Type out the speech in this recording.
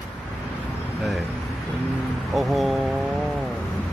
โอ้โห